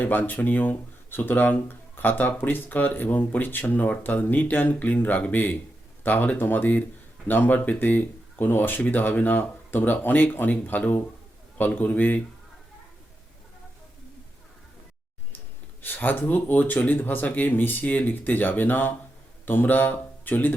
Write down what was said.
বাঞ্ছনীয়। সুতরাং খাতা পরিষ্কার এবং পরিচ্ছন্ন অর্থাৎ neat and clean রাখবে, তাহলে তোমাদের নাম্বার পেতে কোনো অসুবিধা হবে না। তোমরা অনেক অনেক ভালো ফল করবে। সাধু ও চলিত ভাষাকে মিশিয়ে লিখতে যাবে না। তোমরা চলিত।